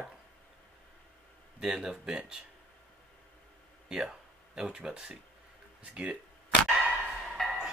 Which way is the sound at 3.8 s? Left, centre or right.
Centre.